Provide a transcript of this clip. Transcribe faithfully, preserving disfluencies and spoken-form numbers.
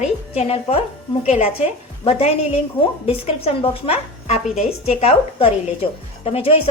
Channel પર મૂકેલા છે. બધાની લિંક હું ડિસ્ક્રિપ્શન બોક્સમાં આપી દઈશ, ચેકઆઉટ કરી લેજો. તમે જોઈ.